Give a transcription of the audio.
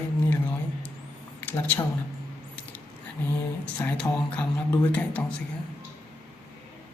นี่100รับเช่านะครับ อันนี้สายทองคำครับดูใกล้ๆตองเสือ